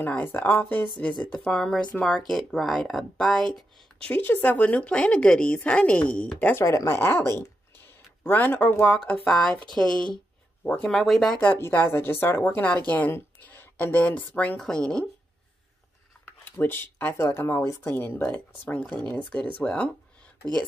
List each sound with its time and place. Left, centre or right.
0.2 s a woman's voice: left
1.3 s speech: centre
4.1 s a woman's voice: left
6.5 s speech: left
7.0 s speech: left
9.1 s a woman's voice: centre
11.4 s a woman's voice: left; by 15.0 s centre
16.4 s a woman's voice: left